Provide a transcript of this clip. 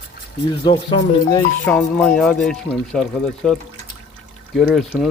190 binde hiç şanzıman yağı değişmemiş arkadaşlar. Görüyorsunuz.